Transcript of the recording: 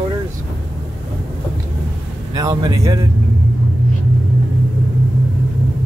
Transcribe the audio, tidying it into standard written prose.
Motors. Now I'm going to hit it.